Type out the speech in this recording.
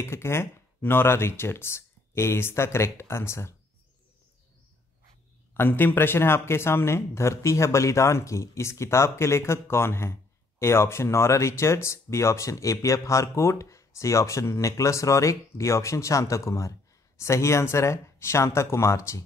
लेखक है Nora Richards. A is the correct answer. अंतिम प्रश्न है आपके सामने, धरती है बलिदान की, इस किताब के लेखक कौन है? A option Nora Richards, B option APF Harcourt, C option Nicholas Roerich, D option Shanta Kumar. सही आंसर है शांता कुमार जी।